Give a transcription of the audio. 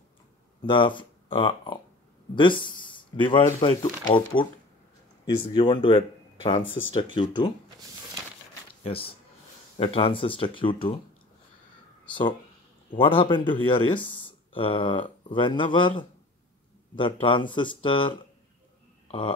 This divide by 2 output is given to a transistor Q2. Yes, a transistor Q2. So what happened to here is whenever the transistor